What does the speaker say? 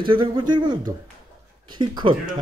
ତାଙ୍କୁ ପଚାରିବ ତ କି କଥା।